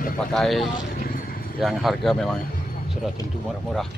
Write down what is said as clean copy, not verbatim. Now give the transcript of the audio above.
Terpakai yang harga memang sudah tentu murah-murah.